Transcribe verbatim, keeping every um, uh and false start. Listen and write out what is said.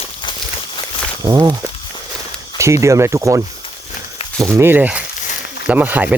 โอ้ ที่เดิมเลยทุกคน ตรงนี้เลย แล้วมาหายไป